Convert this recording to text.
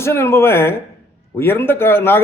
என்பவன் உயர்ந்த.